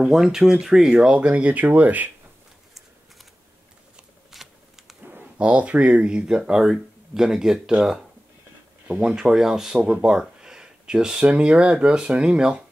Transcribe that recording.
1, 2, and 3, you're all going to get your wish. All three of you are going to get the 1 troy ounce silver bar. Just send me your address and an email.